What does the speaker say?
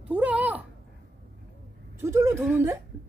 돌아. 저절로 도는데?